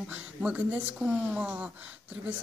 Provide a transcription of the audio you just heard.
Mă gândesc cum trebuie să